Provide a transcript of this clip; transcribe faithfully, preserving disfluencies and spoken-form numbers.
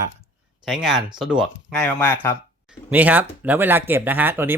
ใช้งานสะดวกง่ายมากๆครับ นี่ครับ แล้วเวลาเก็บนะฮะตัวนี้